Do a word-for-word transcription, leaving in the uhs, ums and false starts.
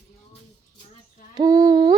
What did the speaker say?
ปู